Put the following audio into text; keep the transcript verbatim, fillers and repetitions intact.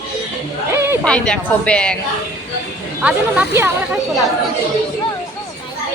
এই দেখো ব্যাং। আজ না লাফিয়ে আমার কাছে চলে আসবে।